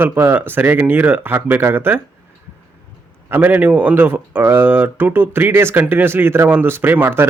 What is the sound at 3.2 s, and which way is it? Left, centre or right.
Speech, right.